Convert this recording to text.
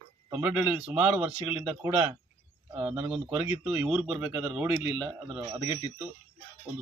ತಮ್ಮರಡ್ಡಿಹಳ್ಳಿ ಸುಮಾರು ವರ್ಷಗಳಿಂದ ಕೂಡ ನನಗೊಂದು ಕೊರಗಿತ್ತು. ಈ ಊರಿಗೆ ಬರಬೇಕಾದ್ರೆ ರೋಡ್ ಇರಲಿಲ್ಲ, ಅದರ ಹದಗೆಟ್ಟಿತ್ತು. ಒಂದು.